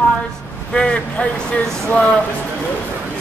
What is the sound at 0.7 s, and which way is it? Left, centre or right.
Speech, centre.